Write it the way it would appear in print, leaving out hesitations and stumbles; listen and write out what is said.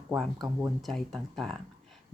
ความกังวลใจต่างๆ